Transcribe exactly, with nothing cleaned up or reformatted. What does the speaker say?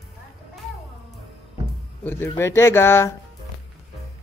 उधर बैठेगा।